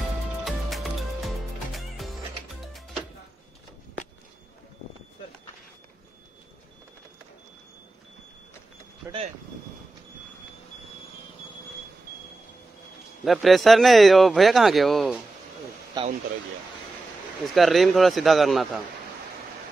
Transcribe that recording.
छोटे नहीं, प्रेशर नहीं, वो भैया कहाँ गए? वो टाउन तरफ गया। इसका रिम थोड़ा सीधा करना था।